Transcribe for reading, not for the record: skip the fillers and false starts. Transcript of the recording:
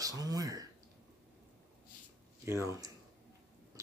Somewhere. You know.